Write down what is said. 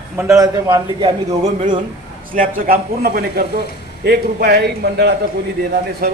मंडळाचे मानले की आम्ही दोघं मिळून स्लॅबचं काम पूर्णपणे करतो. एक रुपयाही मंडळाचा कोणी देणार नाही. सर्व.